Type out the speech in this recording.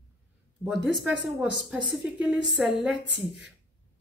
But this person was specifically selective.